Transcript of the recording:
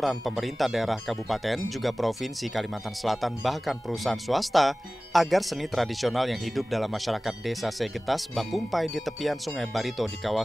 Peran pemerintah daerah kabupaten, juga Provinsi Kalimantan Selatan, bahkan perusahaan swasta, agar seni tradisional yang hidup dalam masyarakat desa Sei Getas Bakumpai di tepian Sungai Barito di kawasan